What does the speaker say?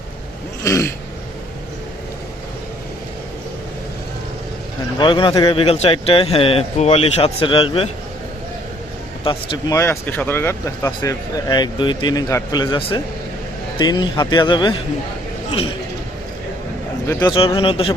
বরগুনা থেকে বিকাল 4টায় পূবালী 7 সেটে আসবে। তাসরিফময় আজকে সদরঘাট, তাসরিফ 1 2 3 ঘাট ফেলে যাচ্ছে, 3 হাতিয়া যাবে। বেতুয়া চরফ্যাশনের উদ্দেশ্যে।